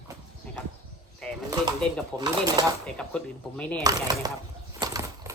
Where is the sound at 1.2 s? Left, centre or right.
Centre.